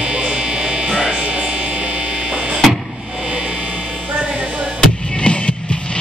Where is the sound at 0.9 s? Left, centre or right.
Centre.